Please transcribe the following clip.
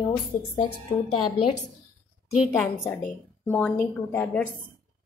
6x 2 tablets 3 times a day. Morning 2 tablets.